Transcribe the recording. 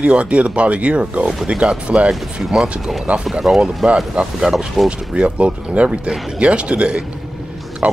Video I did about a year ago, but it got flagged a few months ago, and I forgot all about it. I forgot I was supposed to re-upload it and everything. But yesterday, I